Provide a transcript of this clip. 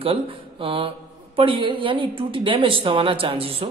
પડી, યાની તૂટી ડેમેજ થવાના ચાન્સીસો.